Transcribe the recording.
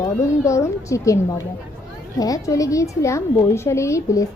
গরম গরম চিকেন মোমো। হ্যাঁ, চলে গিয়েছিলাম বরিশালেরই ভিলেজ।